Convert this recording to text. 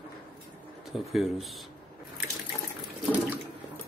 Takıyoruz.